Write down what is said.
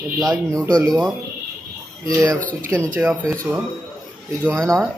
ये black neutral हुआ, ये स्विच के नीचे का फेस हुआ। ये जो है ना।